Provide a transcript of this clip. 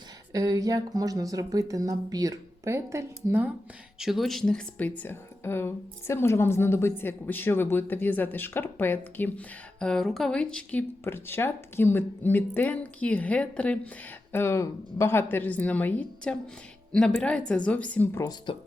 Як можна зробити набір петель на чулочних спицях? Це може вам знадобитися, якщо ви будете в'язати шкарпетки, рукавички, перчатки, мітенки, гетри, багате різноманіття. Набирається зовсім просто.